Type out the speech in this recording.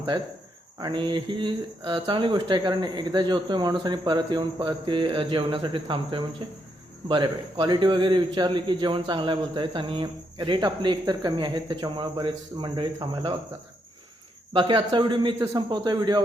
आहेत आणि ही चांगली गोष्ट आहे, कारण एकदा जेवतोय माणूस आणि परत येऊन परत ते जेवणासाठी थांबतोय म्हणजे बऱ्यापैकी क्वालिटी वगैरे विचारली की जेवण चांगलं आहे बोलतायत आणि रेट आपले एकतर कमी आहेत, त्याच्यामुळं बरेच मंडळी थांबायला बघतात. बाकी आजचा व्हिडिओ मी इथे संपवतोय. व्हिडिओ.